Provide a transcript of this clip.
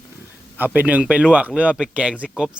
เอาไปนึ่งไปลวก หรือเอาไปแกงใส่กบ